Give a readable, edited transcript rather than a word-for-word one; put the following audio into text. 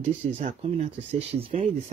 This is her coming out to say she's very